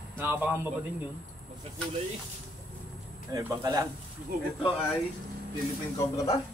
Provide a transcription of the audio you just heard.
Nakapangamba pa din yun. Magkakulay eh. Eh, bangka lang. Ito ay Philippine Cobra ba?